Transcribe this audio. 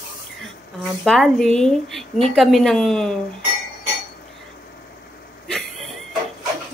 Bali, hingi kami ng.